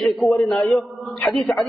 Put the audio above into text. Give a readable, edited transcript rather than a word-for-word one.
Ku warinaayo xadiid.